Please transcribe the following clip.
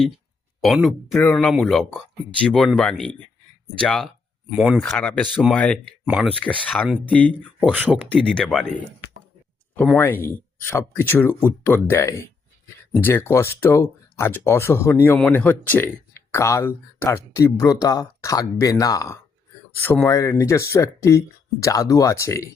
অনুপ্রেরণামূলক জীবনবাণী, যা মন খারাপের সময় মানুষকে শান্তি ও শক্তি দিতে পারে। সময়ই সব কিছুর উত্তর দেয়। যে কষ্ট আজ অসহনীয় মনে হচ্ছে, কাল তার তীব্রতা থাকবে না। সময়ের নিজস্ব একটি জাদু আছে।